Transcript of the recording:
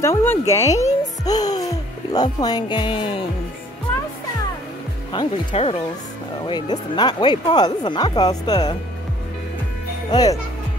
Don't we want games? We love playing games. Awesome. Hungry Turtles. Oh wait, this is not, wait, pause. This is a knockoff stuff. Look.